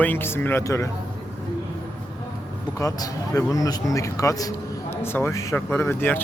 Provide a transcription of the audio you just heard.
Boeing simülatörü. Bu kat ve bunun üstündeki kat savaş uçakları ve diğer.